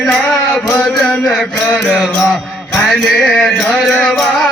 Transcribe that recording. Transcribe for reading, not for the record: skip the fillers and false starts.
ભજન કરવા કાને ધરવા.